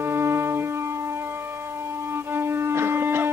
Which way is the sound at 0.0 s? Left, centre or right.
Right.